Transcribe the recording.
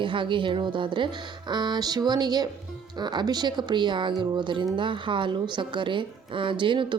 ಹಾಗೆ ಹೇಳುವುದಾದರೆ, ಶಿವನಿಗೆ ಅಭಿಷೇಕ ಪ್ರಿಯ ಆಗಿರುವುದರಿಂದ ಹಾಲು, ಸಕ್ಕರೆ, ಜೇನುತುಪ್ಪ.